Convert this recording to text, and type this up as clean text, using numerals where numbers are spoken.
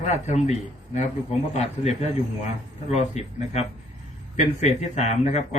ราชดำรินะครับของพระบาทสมเด็จพระเจ้าอยู่หัวร10นะครับ เป็นเฟสที่3นะครับก.